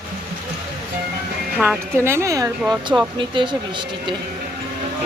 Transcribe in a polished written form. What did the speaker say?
হাঁটতে নেমে আর চপ নিতে এসে বৃষ্টিতে।